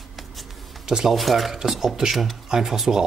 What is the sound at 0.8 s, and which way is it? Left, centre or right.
Speech, centre.